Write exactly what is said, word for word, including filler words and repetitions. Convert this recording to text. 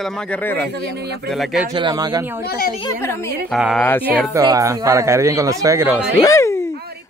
La más guerrera. De la que eche la más gana. No le dije, pero mire. Ah, cierto, ah, para caer bien con los suegros. Uy.